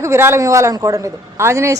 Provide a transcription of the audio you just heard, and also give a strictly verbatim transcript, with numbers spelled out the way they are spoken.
విరాళం ఇవ్వాలనుకోవడం లేదు. ఆంజనేయ.